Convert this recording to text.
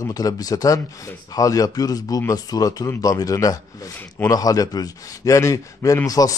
Mütelebbiseten hal yapıyoruz bu mesturatının damirine. Ona hal yapıyoruz. Yani mufassal.